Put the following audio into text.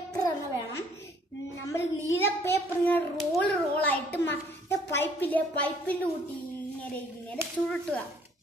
തന്നെ വേണം. നമ്മൾ നീല പേപ്പർ ഇങ്ങനെ റോളായിട്ട് മറ്റേ പൈപ്പിന്റെ കൂട്ടി ഇങ്ങനെ ഇങ്ങനെ ചുരുട്ടുക.